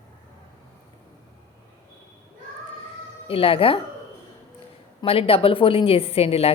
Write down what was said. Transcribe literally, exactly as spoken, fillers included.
ఇలాగా మళ్ళీ double folding చేసేసేయండి. ఇలా.